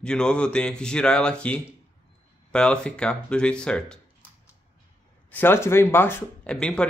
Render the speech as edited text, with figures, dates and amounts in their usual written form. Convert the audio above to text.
De novo, eu tenho que girar ela aqui para ela ficar do jeito certo. Se ela estiver embaixo, é bem parecido.